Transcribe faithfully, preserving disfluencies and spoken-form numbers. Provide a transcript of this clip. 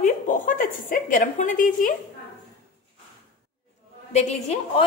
भी बहुत अच्छे से गर्म होने दीजिए। देख लीजिए। और।